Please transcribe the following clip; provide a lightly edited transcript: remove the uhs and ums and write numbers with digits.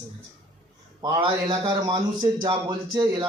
পাড়া এলাকার মানুষের যা বলছে।